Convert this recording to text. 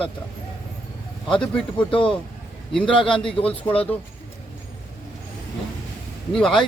ಹತ್ರ. ಅದು ಬಿಟ್ಬಿಟ್ಟು ಇಂದಿರಾ ಗಾಂಧಿಗೆ ಹೋಲ್ಸ್ಕೊಳ್ಳೋದು ನೀವು. ಆಯ್ತು.